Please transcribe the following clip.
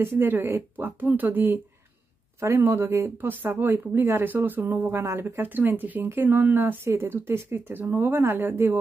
Desiderio è appunto di fare in modo che possa poi pubblicare solo sul nuovo canale, perché altrimenti finché non siete tutte iscritte sul nuovo canale devo